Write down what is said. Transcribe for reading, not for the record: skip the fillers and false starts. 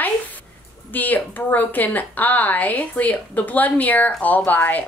Knife, The Broken Eye, The Blood Mirror, all by